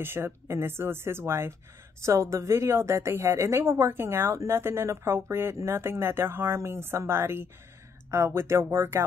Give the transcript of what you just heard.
Bishop, and this was his wife. So the video that they had, and they were working out, nothing inappropriate, nothing that they're harming somebody with their workout.